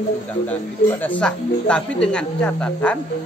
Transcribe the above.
Udah, itu ada sah. Tapi dengan catatan.